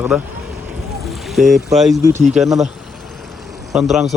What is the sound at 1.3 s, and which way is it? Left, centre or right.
Speech, centre.